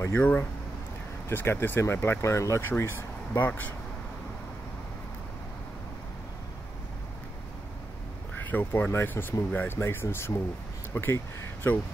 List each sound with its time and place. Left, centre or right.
0.2 s speech: centre
8.4 s speech: left